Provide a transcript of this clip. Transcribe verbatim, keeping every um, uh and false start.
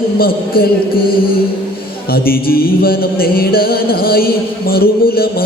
മക്കൾക്ക് അതിജീവനം നേടാനായി മറുമുല.